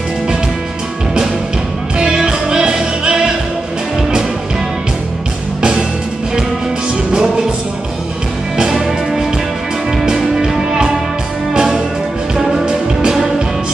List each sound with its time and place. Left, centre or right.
2.0 s music: centre
5.6 s music: right
7.1 s music: centre
8.5 s music: centre